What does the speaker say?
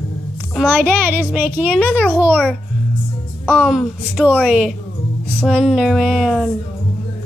My dad is making another horror story, Slender Man.